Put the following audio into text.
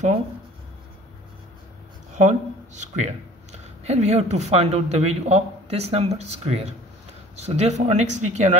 4 whole square. Here we have to find out the value of this number square. So therefore next we can